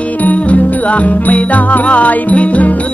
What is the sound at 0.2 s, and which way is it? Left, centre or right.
Music, left.